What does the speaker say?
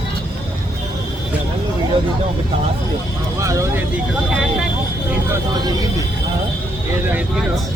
జనాలు వీడియో తీద్దాం ఒక టాస్క్. ఆ రోజు ఇక్కడికి వచ్చి దీనికోసం జరిగింది. ఏదో.